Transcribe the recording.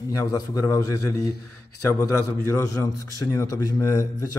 Michał zasugerował, że jeżeli chciałby od razu robić rozrząd skrzyni, no to byśmy